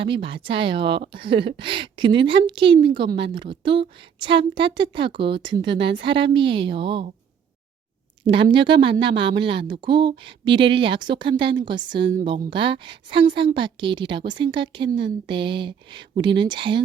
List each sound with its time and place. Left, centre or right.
0.0 s a woman's voice: right
8.3 s a woman's voice: right